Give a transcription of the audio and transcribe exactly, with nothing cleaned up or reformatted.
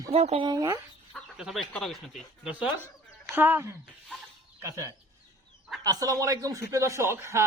যাও কেন না। ভাই, কথা কইস না তুই, দর্শক। হ্যাঁ। কাছে আয়। আসসালামু আলাইকুম সুপ্রিয় দর্শক।